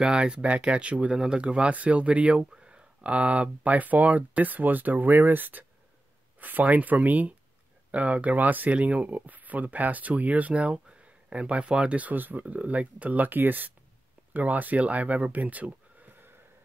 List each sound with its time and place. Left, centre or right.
0.0 s speech: centre